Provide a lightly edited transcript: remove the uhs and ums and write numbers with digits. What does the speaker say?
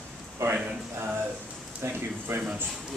All right, thank you very much.